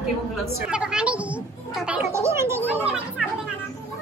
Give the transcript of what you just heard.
कि वो ग्लव्स जब वो हांडेगी तो पैर खोल के ही हांडेगी।